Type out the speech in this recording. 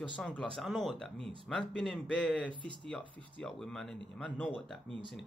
Your sunglasses. I know what that means. Man's been in bare 50 up, 50 up with man, innit? Man know what that means, innit?